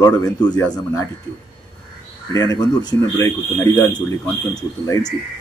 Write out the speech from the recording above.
Lot of enthusiasm and attitude. இப்படி எனக்கு வந்து ஒரு சின்ன பிரேக் கொடுத்து நடிதான்னு சொல்லி கான்ஃபிடன்ஸ் கொடுத்து லைன்ஸ்.